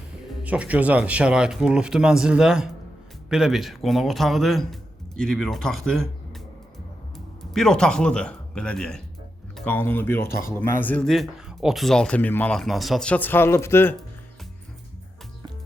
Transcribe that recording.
Çox gözəl şərait qurulubdur mənzildə. Belə bir qonaq otağıdır. İri bir otaqdır. Bir otaqlıdır, belə deyək. Qanuni bir otaqlı mənzildir. 36 min manatla satışa çıxarılıbdır.